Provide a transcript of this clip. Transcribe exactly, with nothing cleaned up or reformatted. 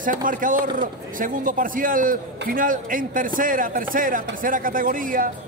El marcador, segundo parcial, final en tercera, tercera, tercera categoría.